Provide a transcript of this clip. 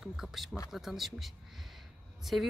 Kapışmakla tanışmış. Seviyor.